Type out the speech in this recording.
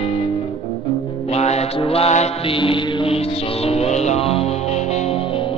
Why do I feel so alone?